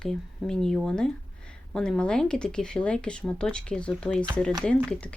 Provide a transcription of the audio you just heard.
Міньйони. Вони маленькі, такі філейки, шматочки з отої серединки, такі.